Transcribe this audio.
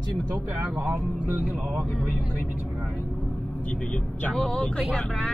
ជិះម៉ូតូពាក់អាវក្រហមលឿងចឹងល្អគេឃើញពីចម្ងាយ ជិះទៅយកចាំ អូឃើញកាមេរ៉ា។